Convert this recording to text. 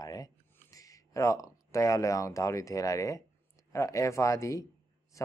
တယ်။အဲ့တော့တွက်ရလွယ်အောင်ဒေါက်လေးထည့်လိုက်တယ်။အဲ့တော့ alpha ဒီ